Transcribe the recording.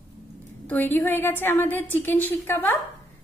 তৈরি হয়ে গেছে আমাদের চিকেন শিক কাবাব।